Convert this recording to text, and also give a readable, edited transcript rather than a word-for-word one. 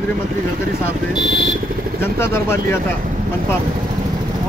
केंद्रीय मंत्री गडकरी साहब ने जनता दरबार लिया था मनपा में।